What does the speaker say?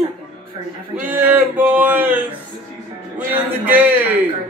We in, boys! We in the game!